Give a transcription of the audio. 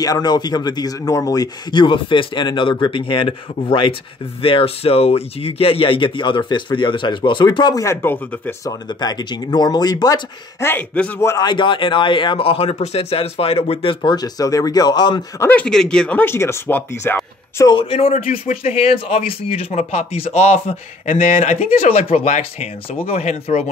I don't know if he comes with these normally. You have a fist and another gripping hand right there. So you get, yeah, you get the other fist for the other side as well. So we probably had both of the fists on in the packaging normally, but hey, this is what I got, and I am 100% satisfied with this purchase. So there we go. I'm actually gonna swap these out. So in order to switch the hands, obviously you just want to pop these off, and then I think these are like relaxed hands. So we'll go ahead and throw one.